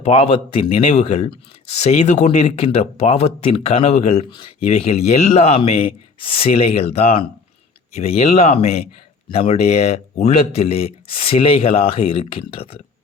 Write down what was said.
பாவத்தின் நினைவுகள், செய்து கொண்டிருக்கின்ற பாவத்தின் கனவுகள், இவைகள் எல்லாமே சிலைகள்தான். இவை எல்லாமே நம்முடைய உள்ளத்திலே சிலைகளாக இருக்கின்றது.